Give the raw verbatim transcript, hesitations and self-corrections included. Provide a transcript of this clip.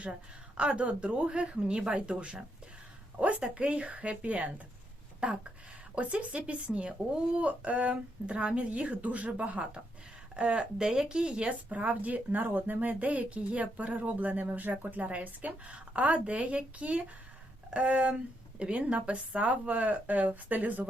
А до других мені байдуже. Ось такий хеппі-енд. Так, оці всі пісні у е, драмі, їх дуже багато. Е, деякі є справді народними, деякі є переробленими вже Котляревським, а деякі е, він написав, е, стилізував.